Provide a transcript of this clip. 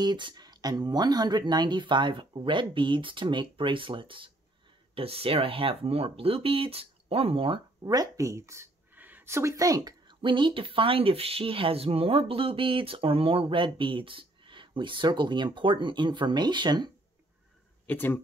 Beads and 195 red beads to make bracelets. Does Sarah have more blue beads or more red beads? So we think we need to find if she has more blue beads or more red beads. We circle the important information. It's